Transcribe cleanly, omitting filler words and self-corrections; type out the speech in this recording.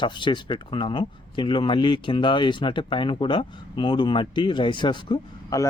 Stuff చేసి పెట్టుకున్నాము. దీంట్లో మళ్ళీ కింద వేసినట్టే పైన కూడా 3 మట్టి రైసెస్కు అలా.